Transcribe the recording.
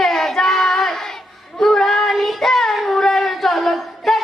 যায়, নুরানিতে নূরের ঝলক।